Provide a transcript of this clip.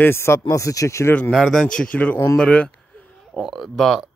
Tesisat nasıl çekilir, nereden çekilir onları da.